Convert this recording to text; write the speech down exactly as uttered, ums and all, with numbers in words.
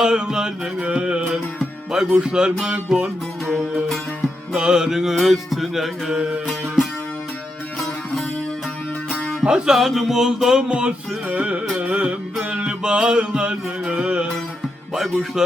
Bağların, baykuşlar mı konmuş narın üstüne? Hasan'ım oldum olsun böyle bağların, baykuşlar.